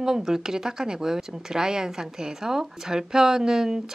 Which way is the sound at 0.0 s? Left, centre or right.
Centre.